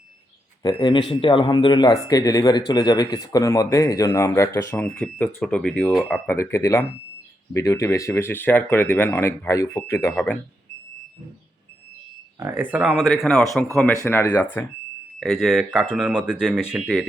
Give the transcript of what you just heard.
তো এই মেশিনটি আলহামদুলিল্লাহ আজকেই ডেলিভারি চলে যাবে কিছুক্ষণের মধ্যে। এই জন্য আমরা একটা সংক্ষিপ্ত ছোট ভিডিও আপনাদেরকে দিলাম। ভিডিওটি বেশি বেশি শেয়ার করে দিবেন, অনেক ভাই উপকৃত হবেন। এছাড়াও আমাদের এখানে অসংখ্য মেশিনারিজ আছে। এই যে কার্টুনের মধ্যে যে মেশিনটি, এটি।